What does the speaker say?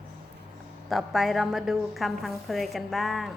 ต่อไปเรามาดูคำพังเพยกันบ้าง